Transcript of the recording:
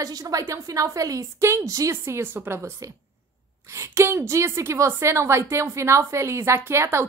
A gente não vai ter um final feliz. Quem disse isso pra você? Quem disse que você não vai ter um final feliz? Aquieta o